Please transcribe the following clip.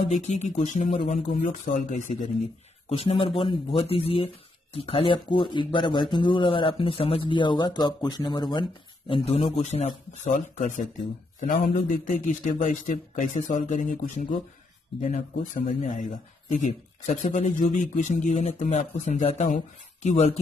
देखिए कि question number 1 को हम लोग सॉल्व कैसे करेंगे। क्वेश्चन नंबर 1 बहुत ईजी है कि खाली आपको एक बार वर्किंग रूल अगर आपने समझ लिया होगा तो आप क्वेश्चन नंबर 1 इन दोनों क्वेश्चन आप सॉल्व कर सकते हो। तो ना हम लोग देखते हैं कि step by step कैसे सॉल्व करेंगे क्वेश्चन को, then आपको समझ में आएगा। देखिए सबसे पहले जो भी इक्वेशन गिवन है तो मैं आपको समझाता हूँ कि वर्किंग।